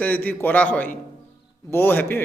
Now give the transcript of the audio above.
যদি করা হয় বউ হ্যাপি।